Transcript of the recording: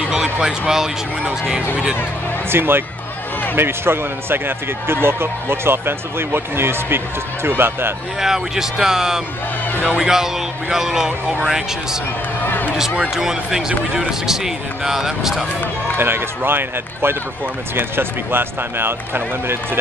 Your goalie plays well, you should win those games, and we didn't. It seemed like maybe struggling in the second half to get good looks offensively. What can you speak just to about that? Yeah, we just, we got a little over anxious, and we just weren't doing the things that we do to succeed, and that was tough. And I guess Ryan had quite the performance against Chesapeake last time out, kind of limited today.